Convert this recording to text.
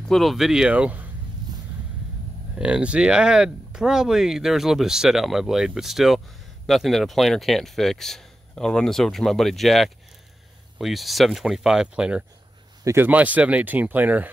Little video, and see, I had probably, there was a little bit of set out my blade, but still nothing that a planer can't fix. I'll run this over to my buddy Jack. We'll use the 725 planer because my 718 planer